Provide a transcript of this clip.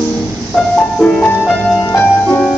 (no speech)